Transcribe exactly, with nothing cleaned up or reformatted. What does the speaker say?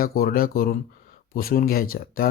कोरड्या करून पुसून घ्यायच्या. त्या.